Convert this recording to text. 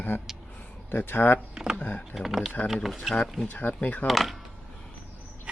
ฮะ แต่ชาร์จแต่ผมจะชาร์จให้ดูชาร์จมันชาร์จไม่เข้า